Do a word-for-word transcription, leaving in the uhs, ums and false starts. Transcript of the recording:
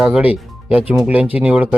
आगडे या चिमुकल्यांची निवड.